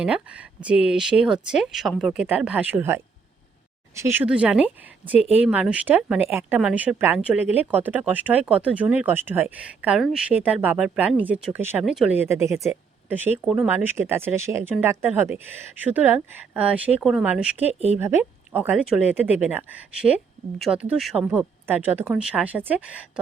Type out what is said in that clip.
না যে সে হচ্ছে সম্পর্কে তার ভাসুর হয়। সে শুধু জানে যে এই মানুষটার, মানে একটা মানুষের প্রাণ চলে গেলে কতটা কষ্ট হয়, কত জনের কষ্ট হয়, কারণ সে তার বাবার প্রাণ নিজের চোখের সামনে চলে যেতে দেখেছে। তো সে কোনো মানুষকে, তাছাড়া সে একজন ডাক্তার হবে, সুতরাং সে কোনো মানুষকে এইভাবে অকালে চলে যেতে দেবে না। সে যতদূর সম্ভব তার যতক্ষণ শ্বাস আছে।